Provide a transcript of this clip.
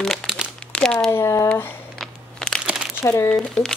Daiya cheddar, oops,